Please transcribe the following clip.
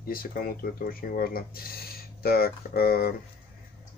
Если кому-то это очень важно. Так.